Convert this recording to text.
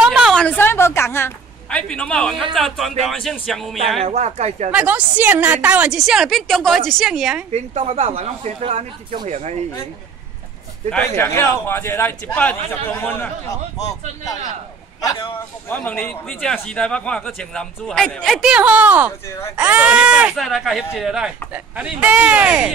肉圆有啥物无仝啊？哎，屏东肉圆较早全台湾省上有名。莫讲省啦，台湾一省，变中国的一省尔。屏东的肉圆拢生做按呢这种型的圆。来，徛起来看者，来120公分啊！我问你，你这时代捌看过穿男子汉的？哎对吼！哎，使来共翕一个来。啊你。